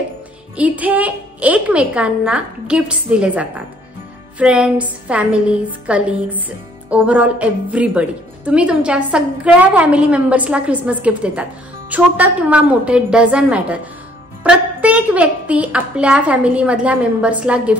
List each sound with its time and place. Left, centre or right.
0.6 s a woman's voice: centre